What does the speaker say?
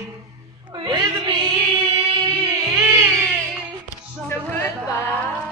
With me. So goodbye.